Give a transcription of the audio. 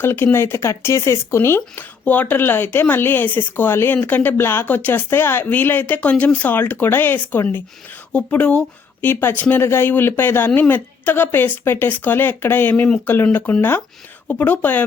ముక్కల కింద అయితే కట్ చేసేసుకుని వాటర్లో అయితే మళ్ళీ వేసేసుకోవాలి. ఎందుకంటే బ్లాక్ వచ్చేస్తే, వీలైతే కొంచెం సాల్ట్ కూడా వేసుకోండి. ఇప్పుడు ఈ పచ్చిమిరకాయ ఉల్లిపాయ దాన్ని మెత్తగా పేస్ట్ పెట్టేసుకోవాలి, ఎక్కడ ఏమీ ముక్కలు ఉండకుండా. ఇప్పుడు